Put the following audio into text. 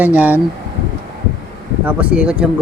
Ganyan. Tapos ikot yung